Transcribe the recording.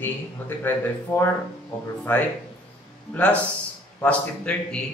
Multiplied by 4 over 5 plus positive 30.